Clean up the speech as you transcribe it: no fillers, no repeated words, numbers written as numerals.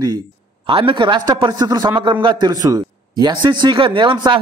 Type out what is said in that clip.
ఆమెకు రాష్ట్ర పరిస్థితులు సమగ్రంగా తెలుసు. ఎస్ఈసీగా నీలం.